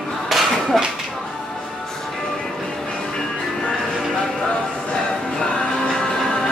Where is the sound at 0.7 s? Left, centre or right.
Centre.